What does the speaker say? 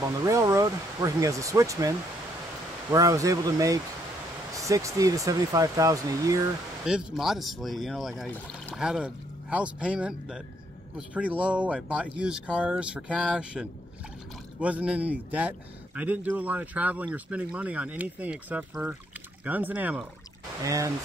On the railroad, working as a switchman, where I was able to make 60 to 75,000 a year. Lived modestly, you know, like I had a house payment that was pretty low. I bought used cars for cash and wasn't in any debt. I didn't do a lot of traveling or spending money on anything except for guns and ammo. And